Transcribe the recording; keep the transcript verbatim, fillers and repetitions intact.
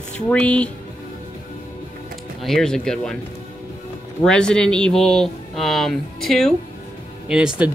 three. Oh, here's a good one. Resident Evil um, two, and it's the